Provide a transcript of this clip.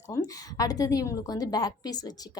இருக்கும். அடுத்தது இவங்களுக்கு வந்து பேக் பீஸ் வச்சு.